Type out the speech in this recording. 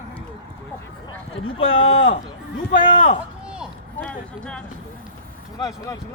저 누구 거야? 누구 거야? 중간.